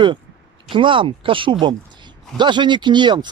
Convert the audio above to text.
К нам, кашубам, даже не к немцам.